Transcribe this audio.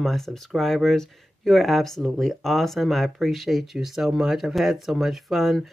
My subscribers, you are absolutely awesome. I appreciate you so much. I've had so much fun.